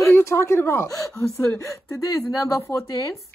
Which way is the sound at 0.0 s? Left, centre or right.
Left.